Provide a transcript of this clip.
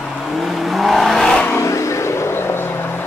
(no speech)